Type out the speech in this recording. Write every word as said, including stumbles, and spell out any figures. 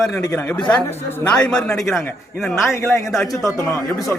மாதிரி நடிக்கிறாங்க. எப்படி சார்? நாய் மாதிரி நடிக்கிறாங்க. இந்த நாய்களை இங்க இருந்து அடிச்சு தோத்தணும். எப்படி சொல்ற?